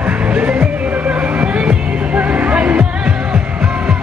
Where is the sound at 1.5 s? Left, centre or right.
Right.